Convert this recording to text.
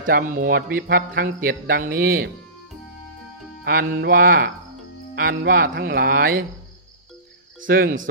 จำหมวดวิภัตติทั้งเจ็ดดังนี้ อันว่า อันว่าทั้งหลาย ซึ่ง